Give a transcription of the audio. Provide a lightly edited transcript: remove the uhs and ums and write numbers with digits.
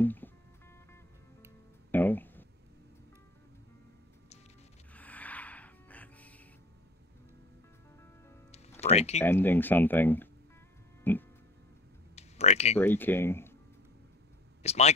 No. Breaking? Like bending something. Breaking? Breaking. Is my